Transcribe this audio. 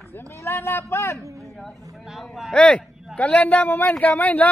9-8. Hei, kalian dah mau main kah? Mainlah.